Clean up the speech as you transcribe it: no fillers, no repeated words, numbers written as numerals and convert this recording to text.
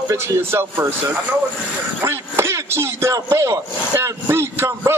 Picture yourself first, sir. Repent ye therefore and be converted.